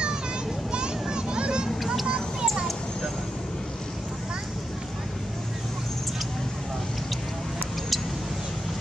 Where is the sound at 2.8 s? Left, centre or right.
Left.